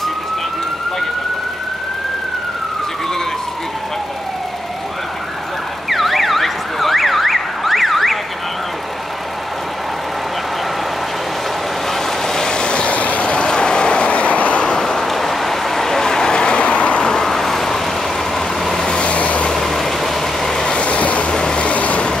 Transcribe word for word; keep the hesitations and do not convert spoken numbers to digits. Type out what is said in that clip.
You just don't do flag it that way again. Because if you look at this, it's really flat there. They just go that way. Just like an arrow. That, that, that.